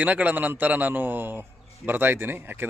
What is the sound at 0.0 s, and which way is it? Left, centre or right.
Speech, right.